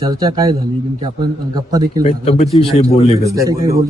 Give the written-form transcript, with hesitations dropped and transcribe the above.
चर्चा काय झाली नेमकी? आपण गप्पा देखील काही तब्येतीविषयी बोलले का? काही बोलले?